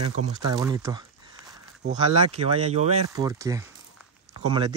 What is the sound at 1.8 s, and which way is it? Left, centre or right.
Speech, centre.